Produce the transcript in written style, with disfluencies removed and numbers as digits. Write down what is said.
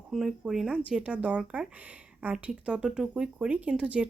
কখনোই করি না, যেটা দরকার আর ঠিক ততটুকুই করি, কিন্তু যেটা।